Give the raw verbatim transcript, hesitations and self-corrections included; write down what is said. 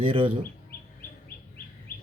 అదే రోజు.